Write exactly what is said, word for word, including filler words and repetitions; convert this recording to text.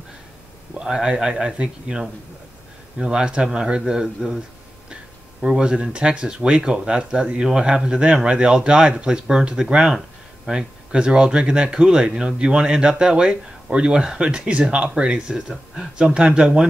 I, I, I think, you know, you know, last time I heard the, the where was it in Texas? Waco. That, that you know what happened to them, right? They all died. The place burned to the ground, right? Because they're all drinking that Kool-Aid. You know, do you want to end up that way, or do you want to have a decent operating system? Sometimes I wonder.